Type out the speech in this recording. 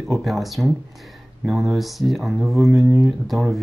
Opération, mais on a aussi un nouveau menu dans le